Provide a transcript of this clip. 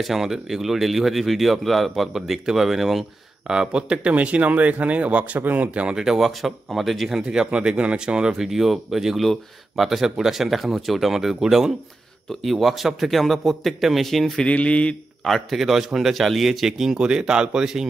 আমাদের এগুলো delivery video আপনারা পরপর দেখতে পাবেন। এবং প্রত্যেকটা মেশিন আমরা এখানে ওয়ার্কশপের মধ্যে, আমাদের এটা ওয়ার্কশপ, আমাদের যেখান থেকে আপনারা দেখবেন অনেক সময় আমরা ভিডিও যেগুলো বাতাসার প্রোডাকশান দেখানো হচ্ছে ওটা আমাদের গোডাউন। তো এই ওয়ার্কশপ থেকে আমরা প্রত্যেকটা মেশিন ফ্রিলি 8 থেকে 10 ঘন্টা চালিয়ে চেকিং করে তারপরে সেই